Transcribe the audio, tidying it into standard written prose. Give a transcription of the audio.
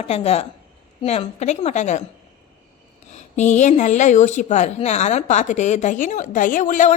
மாட்டாங்க, என்ன கிடைக்க மாட்டாங்க. நீ ஏன் நல்லா யோசிப்பார் என்ன. அதான் பார்த்துட்டு தய உள்ளவன்.